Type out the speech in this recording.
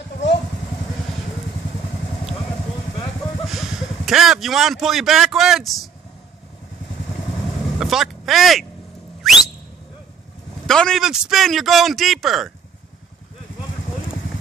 The rope? Kev, you want to pull you backwards? The fuck? Hey! Don't even spin, you're going deeper.